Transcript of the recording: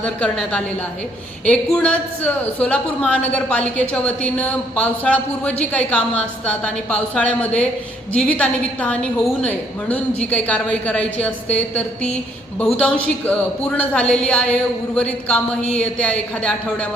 करण्यात आलेला आहे. एकूणच सोलापूर महानगरपालिकेच्या वतीनं पावसाळापूर्व जी काही कामं असतात आणि पावसाळ्यामध्ये जीवित आणि वित्तहानी होऊ नये म्हणून जी काही कारवाई करायची असते, तर ती बहुतांशी पूर्ण झालेली आहे. उर्वरित कामंही येत्या एखाद्या आठवड्यामध्ये.